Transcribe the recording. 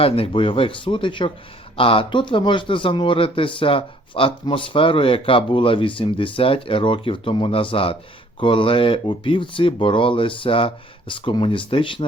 Бойових сутичок. А тут ви можете зануритися в атмосферу, яка була 80 років тому назад, коли упівці боролися з комуністичними.